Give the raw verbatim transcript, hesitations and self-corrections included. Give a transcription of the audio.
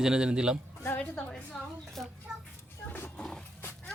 জেনে জেনে দিলাম। দাও, এটা দাও, এটা দাও।